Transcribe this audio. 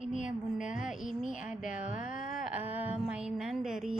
Ini ya Bunda, ini adalah mainan dari